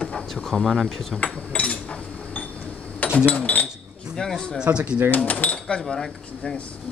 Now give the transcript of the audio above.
저 거만한 표정. 긴장한 거예요 지금? 긴장했어요. 살짝 긴장했네. 그렇게까지 말하니까 긴장했어.